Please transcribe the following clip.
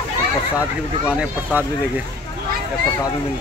और प्रसाद की भी दुकान है, प्रसाद भी देखिए, ये प्रसाद भी मिल।